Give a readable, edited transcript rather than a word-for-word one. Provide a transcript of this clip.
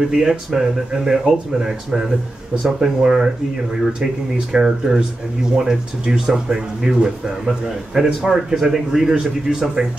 With the X-Men and the Ultimate X-Men was something where, you know, you were taking these characters and you wanted to do something new with them. Right. And it's hard because I think readers, if you do something